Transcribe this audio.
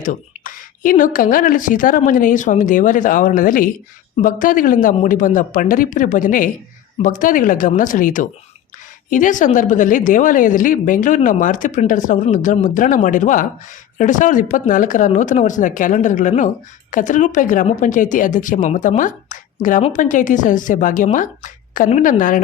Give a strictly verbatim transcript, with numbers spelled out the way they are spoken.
ಇನ್ನು ಕಂಗಾನಹಳ್ಳಿ ಸೀತಾರಾಮಾಂಜನೇಯ ಸ್ವಾಮಿ ದೇವಾಲಯದ ಆವರಣದಲ್ಲಿ ಭಕ್ತಾದಿಗಳಿಂದ ಮೂಡಿಬಂದ ಪಂಡರೀಪುರಿ ಭಜನೆ ಭಕ್ತಾದಿಗಳ ಗಮನ ಸೆಳೆಯಿತು. ಇದೇ ಸಂದರ್ಭದಲ್ಲಿ ದೇವಾಲಯದಲ್ಲಿ ಬೆಂಗಳೂರಿನ ಮಾರುತಿ ಪ್ರಿಂಟರ್ಸ್ ಅವರು ಮುದ್ರ ಮುದ್ರಣ ಮಾಡಿರುವ ಎರಡು ಸಾವಿರದ ಇಪ್ಪತ್ತ್ನಾಲ್ಕರ ನೂತನ ವರ್ಷದ ಕ್ಯಾಲೆಂಡರ್ಗಳನ್ನು ಕತ್ತರಿಗುಪ್ಪೆ ಗ್ರಾಮ ಪಂಚಾಯಿತಿ ಅಧ್ಯಕ್ಷೆ ಮಮತಮ್ಮ, ಗ್ರಾಮ ಪಂಚಾಯಿತಿ ಸದಸ್ಯೆ ಭಾಗ್ಯಮ್ಮ, ಕನ್ವೀನರ್ ನಾರಾಯಣ.